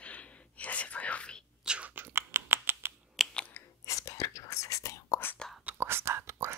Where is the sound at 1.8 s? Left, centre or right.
Right.